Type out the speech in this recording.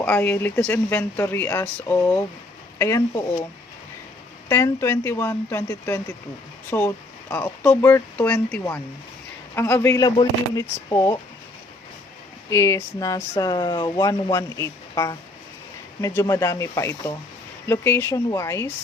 Ay latest inventory as of, ayan po oh, 10/21/2022. So, October 21. Ang available units po is nasa 118 pa. Medyo madami pa ito. Location wise,